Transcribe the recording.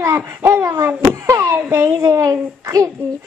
Eza matata, ide ya kwiti.